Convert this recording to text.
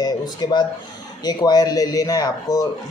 उसके बाद एक वायर ले लेना है आपको।